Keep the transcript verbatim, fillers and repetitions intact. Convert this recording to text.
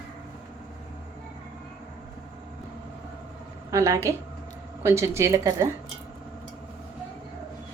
అలాగే కొంచెం జీలకర్ర.